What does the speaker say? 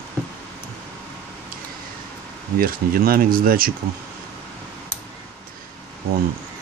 Верхний динамик с датчиком. Он